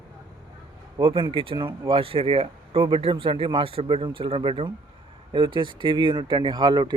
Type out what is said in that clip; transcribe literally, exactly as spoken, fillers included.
Open kitchen, wash area, two bedrooms అండి. Master bedroom, children bedroom. ఇది వచ్చేసి TV unit అండి, హాల్లో.